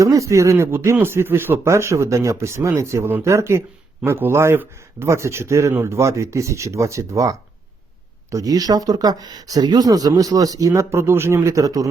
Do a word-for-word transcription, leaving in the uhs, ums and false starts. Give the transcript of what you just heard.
Видавництві Ірини Гудим у світ вийшло перше видання письменниці і волонтерки «Миколаїв двадцять чотири нуль два дві тисячі двадцять два». Тоді ж авторка серйозно замислилась і над продовженням літературної.